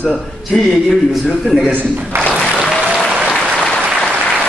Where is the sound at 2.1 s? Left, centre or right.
Right.